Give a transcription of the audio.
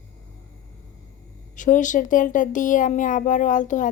সরিষার তেলটা দিয়ে আমি আবারও আলতো।